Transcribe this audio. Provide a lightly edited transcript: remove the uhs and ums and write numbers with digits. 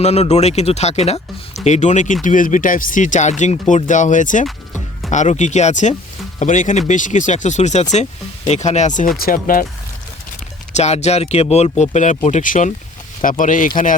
অন্যান্য ড্রোনে কিন্তু থাকে না। এই ড্রোনে কিন্তু USB Type-C charging port দেওয়া হয়েছে। আরও কী কী আছে, তারপরে এখানে বেশ কিছু অ্যাক্সেসরিজ আছে। এখানে আছে হচ্ছে আপনার চার্জার, কেবল, প্রোপেলার প্রোটেকশন। তারপরে এখানে।